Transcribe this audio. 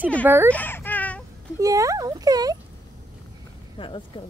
See the bird? Yeah, okay. All right, let's go.